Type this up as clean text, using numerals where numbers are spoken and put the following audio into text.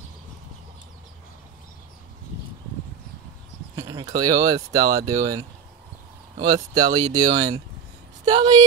Cleo, what's Stella doing? What's Stelly doing? Stelly!